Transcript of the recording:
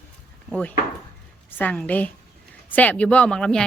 โอ้ย สั่งเด้ แซ่บอยู่บ่หมากลำไย